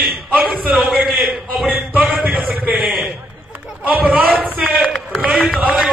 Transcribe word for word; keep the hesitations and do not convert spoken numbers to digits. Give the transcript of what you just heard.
अग्रसर होकर के अपनी ताकत दिखा सकते हैं। अपराध से रहित।